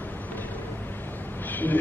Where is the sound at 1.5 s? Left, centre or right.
Left.